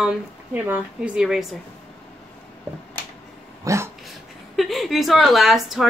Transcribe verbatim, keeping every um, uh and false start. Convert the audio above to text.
Um, here, Ma, here's the eraser. Well. If you saw our last Target.